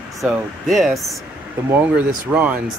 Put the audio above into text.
So this, the longer this runs,